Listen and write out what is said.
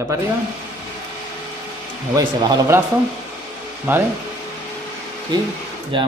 Para arriba. Como veis, se bajan los brazos, ¿vale? Y ya.